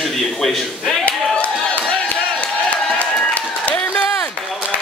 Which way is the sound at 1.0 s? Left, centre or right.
Left.